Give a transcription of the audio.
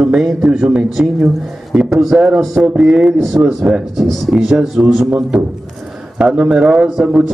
Jumento e o jumentinho, e puseram sobre ele suas vestes, e Jesus montou. A numerosa multidão.